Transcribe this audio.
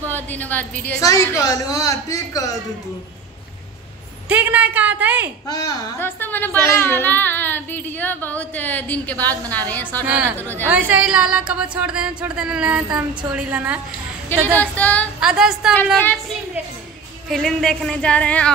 बहुत दिनों बाद वीडियो। सही कहलू, हाँ ठीक कहलू तू। ठीक ना कहा था? हाँ। दोस्तों मैंने बड़ा वाला वीडियो बहुत दिन के बाद बना रहे हैं, शॉर्ट वाला तो रोज। ऐसे ही लाला कब छोड़ देना तो हम छोड़ ही लाना। चलिए दोस्तों हम लोग फिल्म देखने जा रहे हैं।